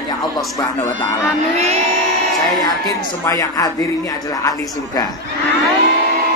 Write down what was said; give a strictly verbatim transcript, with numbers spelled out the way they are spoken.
Allah Subhanahu wa taala. Amin. Saya yakin semua yang hadir ini adalah ahli surga. Amin.